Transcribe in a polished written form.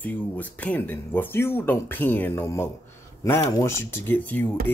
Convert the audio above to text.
Fuel was pending. Well, fuel don't pend no more. Now I want you to get fuel.